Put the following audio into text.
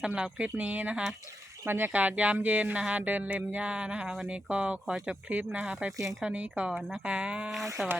สำหรับคลิปนี้นะคะ บรรยากาศยามเย็นนะคะ เดินเล็มหญ้านะคะ วันนี้ก็ขอจบคลิปนะคะ ไปเพียงเท่านี้ก่อนนะคะ สวัส